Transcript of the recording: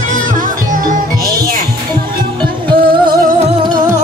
Iya.